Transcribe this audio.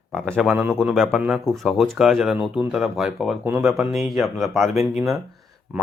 বাতাসা বানানো কোনো ব্যাপার না, খুব সহজ কাজ। যারা নতুন তারা ভয় পাওয়ার কোনো ব্যাপার নেই যে আপনারা পারবেন কি না।